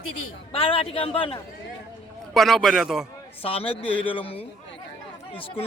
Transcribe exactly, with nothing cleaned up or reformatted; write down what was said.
બાળ વાટિકામાં ભણે. બનાવ બન્યો તો? સામે જ બેસી રહેલો હું સ્કૂલ.